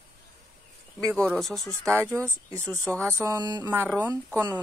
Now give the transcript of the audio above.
Vigorosos sus tallos y sus hojas son marrón con